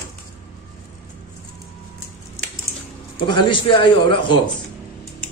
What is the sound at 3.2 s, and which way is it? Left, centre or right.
A man's voice, centre.